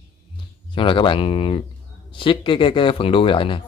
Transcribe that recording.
Xong rồi các bạn siết cái phần đuôi lại nè.